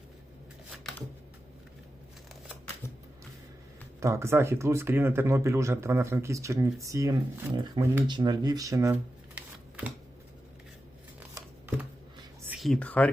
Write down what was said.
Так, Захід, Луцьк, Рівне, Тернопіль, Ужгород, Івано-Франківськ, Чернівці, Хмельниччина, Львівщина. Схід, Харків.